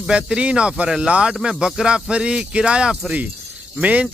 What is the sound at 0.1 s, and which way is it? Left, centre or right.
Speech, centre.